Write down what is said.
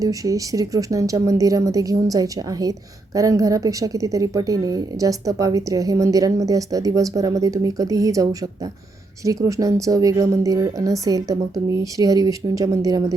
दिवशी श्रीकृष्णांच्या मंदिरामध्ये घेऊन जायचे आहेत, कारण घरापेक्षा कितीतरी पटीने जास्त पावित्र्य हे मंदिरांमध्ये असतं. दिवसभरामध्ये तुम्ही कधीही जाऊ शकता. श्रीकृष्णांचं वेगळं मंदिर नसेल तर मग तुम्ही श्रीहरिविष्णूंच्या मंदिरामध्ये.